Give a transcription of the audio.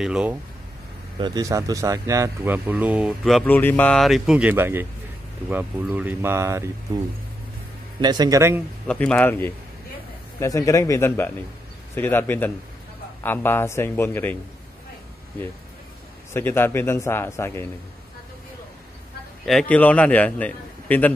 Kilo. Berarti satu saknya 20 25.000 nggih, Mbak, nggih. 25.000. Nek sing kering lebih mahal nggih. Nek sing kering pinten, Mbak, nih? Sekitar pinten? Ampah sing pun kering. Nggih. Sekitar pinten sak ini? 1 kilo. Kilonan ya, nek pinten?